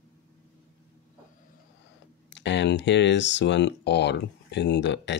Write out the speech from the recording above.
And here is one OR in the